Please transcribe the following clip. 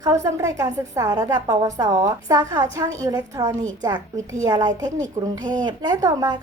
เขาสำเร็จการศึกษาระดับปวส สาขาช่างอิเล็กทรอนิกส์จากวิทยาลัยเทคนิคกรุงเทพ และต่อมา